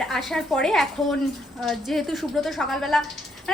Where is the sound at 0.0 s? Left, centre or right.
Centre.